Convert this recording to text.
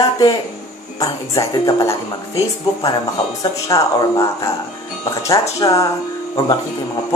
Dati, parang excited ka palagi mag-Facebook para makausap siya or maka-chat siya or makita yung mga